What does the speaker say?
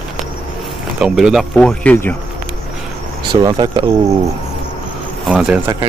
Tá um brilho da porra aqui, Edinho. O celular tá. A lanterna tá carregando.